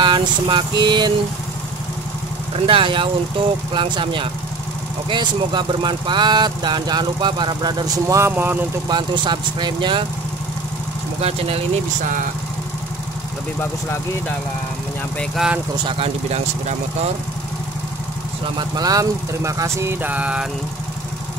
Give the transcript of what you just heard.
Semakin rendah ya untuk langsamnya. Oke, semoga bermanfaat dan jangan lupa para brother semua mohon untuk bantu subscribe-nya. Semoga channel ini bisa lebih bagus lagi dalam menyampaikan kerusakan di bidang sepeda motor. Selamat malam, terima kasih dan.